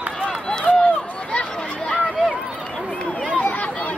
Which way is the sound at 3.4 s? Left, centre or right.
Left.